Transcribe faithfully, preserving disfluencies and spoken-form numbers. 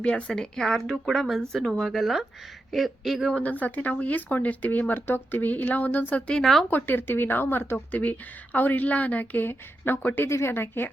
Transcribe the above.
ಅಭ್ಯಾಸನೇ, ಯಾರ್ದು ಕೂಡ ಮನಸ್ಸು ನೋವಾಗಲ್ಲ. ಈಗ ಒಂದೊಂದು ಸತಿ ನಾವು ಈಸ್ಕೊಂಡಿರ್ತೀವಿ, ಮರ್ತೋಗ್ತೀವಿ. ಇಲ್ಲ ಒಂದೊಂದು ಸತಿ ನಾವು ಕೊಟ್ಟಿರ್ತೀವಿ, ನಾವು ಮರ್ತೋಗ್ತೀವಿ. ಅವ್ರು ಇಲ್ಲ ಅನ್ನೋಕ್ಕೆ, ನಾವು ಕೊಟ್ಟಿದ್ದೀವಿ ಅನ್ನೋಕ್ಕೆ.